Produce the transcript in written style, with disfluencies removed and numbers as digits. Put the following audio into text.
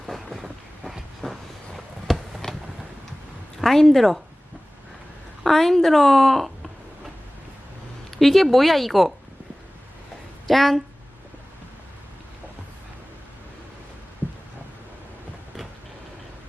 아, 힘들어. 아, 힘들어. 이게 뭐야, 이거. 짠.